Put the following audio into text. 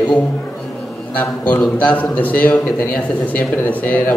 Una voluntad, un deseo que tenías desde siempre de ser.